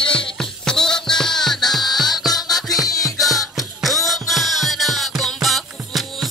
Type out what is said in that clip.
Uwo mwana agomba kwiga, uwo mwana agomba kuvuzwa.